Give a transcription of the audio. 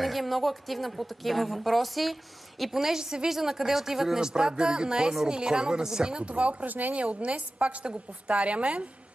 Винаги е много активна по такива въпроси. И понеже се вижда на къде отиват нещата, на есен или рано до година, това упражнение от днес пак ще го повтаряме.